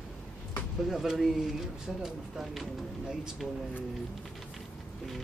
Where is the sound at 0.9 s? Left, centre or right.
Centre.